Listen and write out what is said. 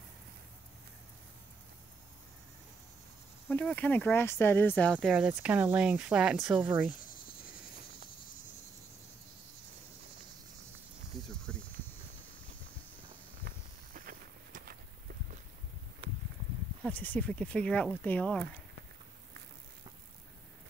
Wonder what kind of grass that is out there that's kind of laying flat and silvery. These are pretty. Have to see if we can figure out what they are.